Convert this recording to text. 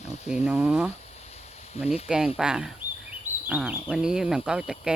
โอเคเนาะ วันนี้แกงป่า วันนี้มันก็จะแก